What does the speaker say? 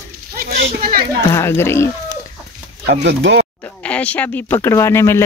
भाग रही है। अब तो दो। तो ऐशा भी पकड़वाने में।